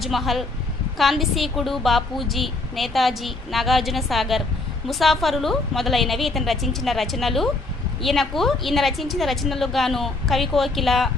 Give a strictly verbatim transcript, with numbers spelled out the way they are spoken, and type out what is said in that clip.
మహల్, కాందిశీకుడు బాపూజీ, నేతాజీ, నాగార్జున సాగర్, ముసాఫరులు మొదలైనవి ఇతను రచించిన రచనలు. ఈయనకు ఈయన రచించిన రచనలు గాను కవి కోకిల.